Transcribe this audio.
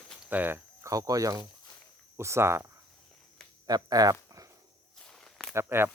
แต่เขาก็ยังอุตส่าห์แอบแอบแอบแอบ